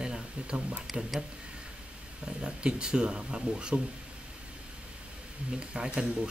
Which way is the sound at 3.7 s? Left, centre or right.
Right.